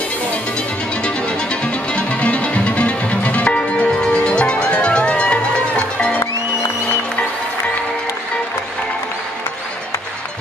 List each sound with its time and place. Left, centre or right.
1.6 s music: left